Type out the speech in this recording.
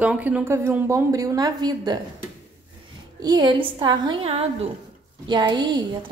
Que nunca viu um bombril na vida. E ele está arranhado. E aí,